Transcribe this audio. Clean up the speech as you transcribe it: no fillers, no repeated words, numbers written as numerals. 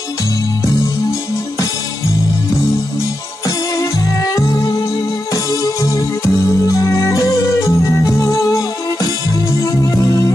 (no speech)